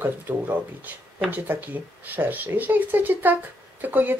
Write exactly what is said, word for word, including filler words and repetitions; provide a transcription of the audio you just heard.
W dół robić. Będzie taki szerszy. Jeżeli chcecie tak, tylko